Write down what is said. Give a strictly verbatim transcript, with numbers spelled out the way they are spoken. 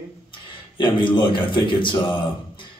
Yeah, I mean, look, I think it's uh,